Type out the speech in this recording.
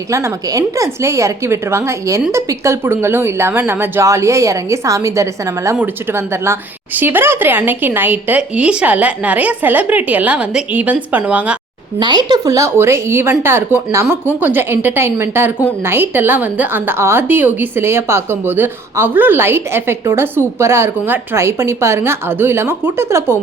நமக்கு என்ட்ரன்ஸ்லேயே இறக்கி விட்டுருவாங்க. எந்த பிக்கல் புடுங்கலும் இல்லாமல் நம்ம ஜாலியாக இறங்கி சாமி தரிசனமெல்லாம் முடிச்சுட்டு வந்துடலாம். சிவராத்திரி அன்னைக்கு நைட்டு ஈஷால நிறைய செலிப்ரிட்டி எல்லாம் வந்து ஈவெண்ட்ஸ் பண்ணுவாங்க. நைட்டு ஃபுல்லாக ஒரே ஈவெண்ட்டாக இருக்கும். நமக்கும் கொஞ்சம் என்டர்டைன்மெண்ட்டாக இருக்கும். நைட்டெல்லாம் வந்து அந்த ஆதியோகி சிலையை பார்க்கும்போது அவ்வளோ லைட் எஃபெக்டோட சூப்பராக இருக்குங்க. ட்ரை பண்ணி பாருங்கள். அதுவும் இல்லாமல் கூட்டத்தில் போகும்போது.